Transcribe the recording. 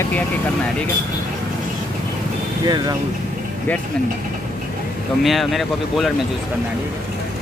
एक ही करना है, ठीक है। ये राहुल। बैट्समैन में तो मैं मेरे को अभी बॉलर में चूज़ करना है, ठीक है।